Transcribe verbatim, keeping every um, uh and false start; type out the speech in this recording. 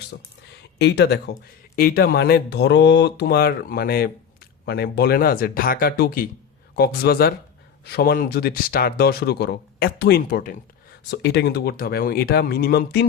এইটা দেখো, এইটা মানে ধরো তোমার মানে মানে বলে না যে ঢাকা টু কি কক্সবাজার সমান যদি স্টার দেওয়া শুরু করো, এত ইম্পর্টেন্ট। সো এটা কিন্তু করতে হবে এবং এটা মিনিমাম তিন।